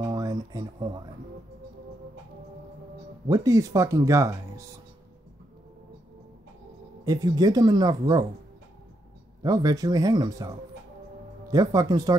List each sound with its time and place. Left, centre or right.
0.0 s a sound: centre
3.3 s speech: centre
7.1 s speech: centre
9.4 s speech: centre